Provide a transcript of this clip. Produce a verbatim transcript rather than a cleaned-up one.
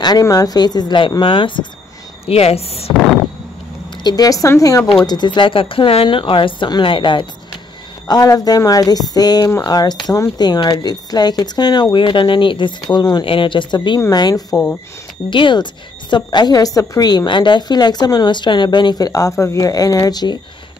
Animal faces like masks. Yes. There's something about it. It's like a clan or something like that. All of them are the same or something, or it's like it's kind of weird underneath this full moon energy. So be mindful. Guilt. So I hear supreme, and I feel like someone was trying to benefit off of your energy.